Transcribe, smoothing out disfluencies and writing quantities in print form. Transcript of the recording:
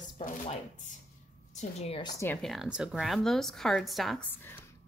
Whisper White to do your stamping on. So grab those cardstocks.